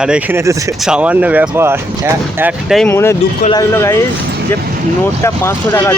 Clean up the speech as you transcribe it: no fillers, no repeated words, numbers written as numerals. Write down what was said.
আর এখানে তো সামান্য ব্যাপার। একটাই মনে দুঃখ লাগলো গাইস, যে নোটটা 500 টাকা।